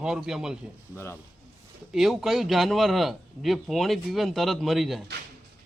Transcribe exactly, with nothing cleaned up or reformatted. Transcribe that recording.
સો રૂપિયા મળશે. બરાબર. તો એવું કયું જાનવર હ જે પોણી પીવે ને તરત મરી જાય?